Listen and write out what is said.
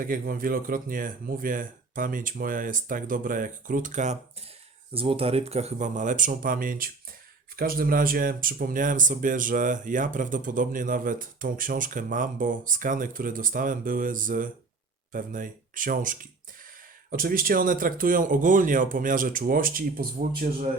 Tak jak Wam wielokrotnie mówię, pamięć moja jest tak dobra jak krótka. Złota rybka chyba ma lepszą pamięć. W każdym razie przypomniałem sobie, że ja prawdopodobnie nawet tą książkę mam, bo skany, które dostałem, były z pewnej książki. Oczywiście one traktują ogólnie o pomiarze czułości i pozwólcie, że